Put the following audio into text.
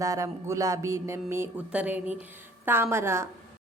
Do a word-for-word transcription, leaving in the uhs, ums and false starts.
మందారం, గులాబీ, నెమ్మి, ఉత్తరేణి, తామర.